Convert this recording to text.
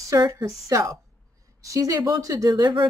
Assert herself. She's able to deliver.